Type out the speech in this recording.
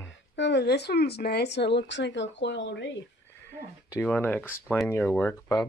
Oh, this one's nice. It looks like a coral reef. Do you want to explain your work, Bub?